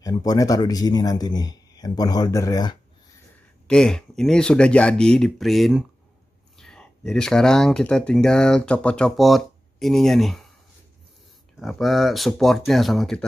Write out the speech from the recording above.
Handphonenya taruh di sini nanti nih, handphone holder ya. Oke, ini sudah jadi di print. Jadi sekarang kita tinggal copot-copot ininya nih, apa supportnya sama kita.